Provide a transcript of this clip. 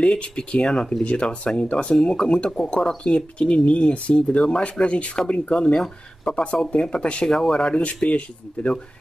Pequeno aquele dia tava saindo, tava saindo muita, muita cocoroquinha pequenininha assim, entendeu? Mais pra gente ficar brincando mesmo, pra passar o tempo até chegar o horário dos peixes, entendeu?